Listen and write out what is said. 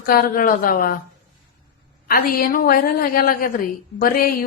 ಕಾರ್ಗಳದಾವ. ಅದು ಏನೂ ವೈರಲ್ ಆಗ್ಯಲಾಗ್ಯದ್ರಿ ಬರೇ.